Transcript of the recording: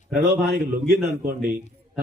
ప్రలోభానికి లొంగిందనుకోండి.